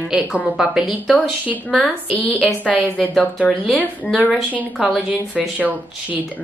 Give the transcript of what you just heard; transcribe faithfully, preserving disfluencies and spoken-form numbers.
eh, como papelito, sheet mask, y esta es de doctor Liv Nourishing Collagen Facial Sheet.